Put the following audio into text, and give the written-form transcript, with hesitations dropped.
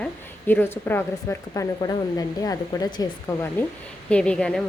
ఈరోజు progress work పని కూడా ఉందండి, అది కూడా చేసుకోవాలి. హెవీగానే.